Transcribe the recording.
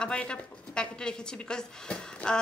আবার এটা প্যাকেটে রেখেছি because.